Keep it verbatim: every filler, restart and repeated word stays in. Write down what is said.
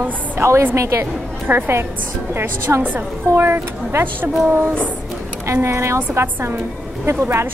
Always make it perfect. There's chunks of pork, vegetables, and then I also got some pickled radish.